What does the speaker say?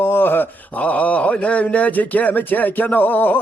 Ay lewne çekemi çekeno.